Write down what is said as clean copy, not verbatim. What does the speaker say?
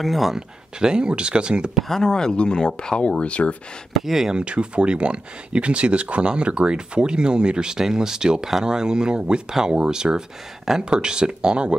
On. Today we're discussing the Panerai Luminor Power Reserve PAM 241. You can see this chronometer grade 40mm stainless steel Panerai Luminor with power reserve and purchase it on our website.